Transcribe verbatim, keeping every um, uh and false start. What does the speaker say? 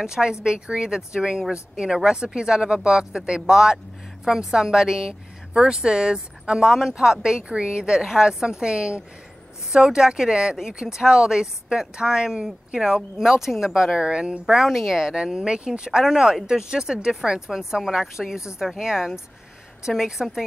Franchise bakery that's doing, you know, recipes out of a book that they bought from somebody versus a mom and pop bakery that has something so decadent that you can tell they spent time, you know, melting the butter and browning it and making sure, I don't know, there's just a difference when someone actually uses their hands to make something.